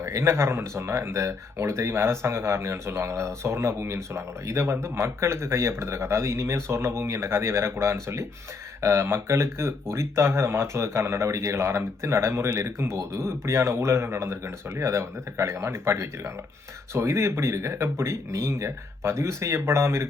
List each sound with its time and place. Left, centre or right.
0.0 s speech: right